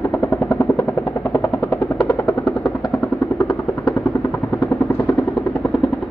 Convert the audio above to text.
(no speech)